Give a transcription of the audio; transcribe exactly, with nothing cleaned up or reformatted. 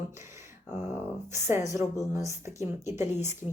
Все зроблено з таким італійським.